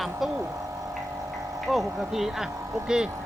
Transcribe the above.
3 ตู้ ก็ 6 นาที อ่ะ โอเค